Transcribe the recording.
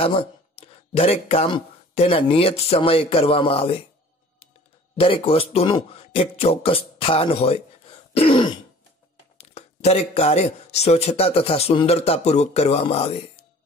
દરેક કામ તેના નિયત સમયે કરવામાં આવે. દરેક વસ્તુનું એક ચોક્કસ સ્થાન હોય. દરેક કાર્ય સ્વચ્છતા તથા સુંદરતાપૂર્વક કરવામાં આવે.